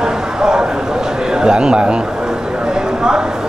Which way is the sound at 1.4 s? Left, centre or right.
Right.